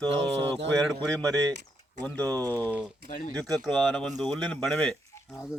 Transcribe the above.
ಎರಡು ಕುರಿ ಮರಿ, ಒಂದು ದ್ವಿಚಕ್ರ ವಾಹನ, ಒಂದು ಹುಲ್ಲಿನ ಬಣವೆ.